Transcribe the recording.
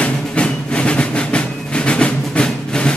(no speech)